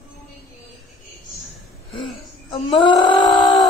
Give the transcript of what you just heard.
అమ్మా.